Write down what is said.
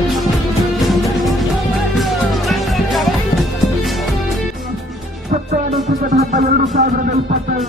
ಸತ್ತಾಡಿ cricket ಹಬ್ಬ 2020.